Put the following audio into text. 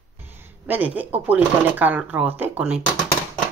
Vedete, ho pulito le carote con i